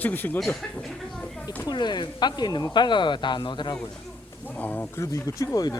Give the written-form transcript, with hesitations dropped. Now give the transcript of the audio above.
찍으신 거죠? 이 풀 밖에 너무 밝아가 다 나오더라고요. 아, 그래도 이거 찍어야 돼.